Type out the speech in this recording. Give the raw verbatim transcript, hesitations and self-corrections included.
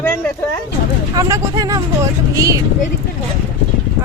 আমরা কোথায় নামবো? এত ভিড়।